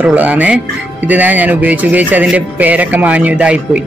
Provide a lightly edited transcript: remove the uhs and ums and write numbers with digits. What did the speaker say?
ഉള്ളതാണ്. ഇത് ഞാൻ ഉപയോഗിച്ച് ഉപയോഗിച്ച് അതിന്റെ പേരൊക്കെ മാഞ്ഞു ഇതായിപ്പോയി.